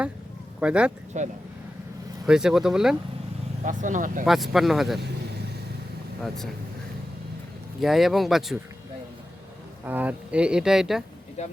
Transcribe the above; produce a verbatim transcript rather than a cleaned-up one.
কয় দাঁত? ছয় লাখ। হয়েছে কত বললেন? পাঁচপান্ন হাজার টাকা। পাঁচপান্ন হাজার। আচ্ছা, গাই এবং বাছুর। আর এ- এটা এটা? এটা।